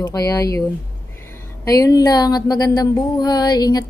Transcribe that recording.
Kaya yun. Ayun lang at magandang buhay. Ingat.